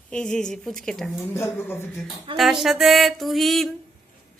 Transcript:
এই যে পুচকেটা, তার সাথে তুহিন।